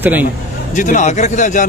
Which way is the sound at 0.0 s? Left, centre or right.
Centre.